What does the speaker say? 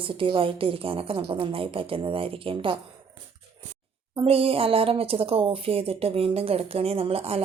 പോസിറ്റീവായിട്ട് ഇരിക്കാനൊക്കെ നമുക്ക് നന്നായി പറ്റുന്നതായിരിക്കും കേട്ടോ. നമ്മൾ ഈ അലാറം വെച്ചതൊക്കെ ഓഫ് ചെയ്തിട്ട് വീണ്ടും കിടക്കുകയാണെങ്കിൽ നമ്മൾ.